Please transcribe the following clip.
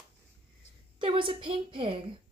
There was a pink pig.